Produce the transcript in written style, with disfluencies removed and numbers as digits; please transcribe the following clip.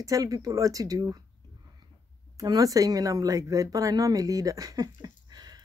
Tell people what to do. I'm not saying I'm like that, but I know I'm a leader.